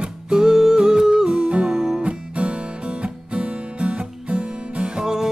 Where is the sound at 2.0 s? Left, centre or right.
Right.